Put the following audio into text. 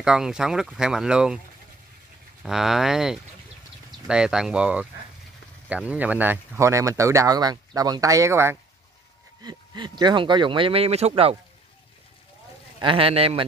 Con sống rất khỏe mạnh luôn. Đấy. Đây là toàn bộ cảnh nhà mình này. Hồ này mình tự đào các bạn, đào bằng tay á các bạn, chứ không có dùng máy xúc đâu. Hai anh em mình.